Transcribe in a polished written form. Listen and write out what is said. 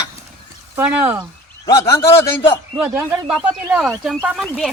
પણ રોધવાન કરો જઈને તો. રોધવાન કરે બાપા, પેલો ચંપામાં.